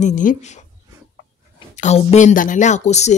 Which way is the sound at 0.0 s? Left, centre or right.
Left.